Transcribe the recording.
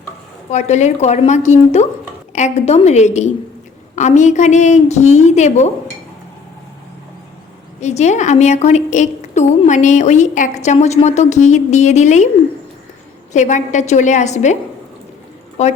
পটলের কর্মা কিন্তু একদম রেডি। আমি এখানে ঘি দেব। এই যে আমি এখন একটু মানে ওই 1 চামচ মতো ঘি দিয়ে দিলেই ফ্লেভারটা চলে আসবে।